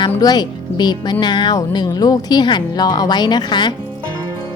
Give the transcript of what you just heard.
ามด้วยบีบมะนาว1ลูกที่หั่นรอเอาไว้นะคะ